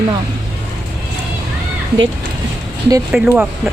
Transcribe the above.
น้อง เด็ด เด็ดไปลวก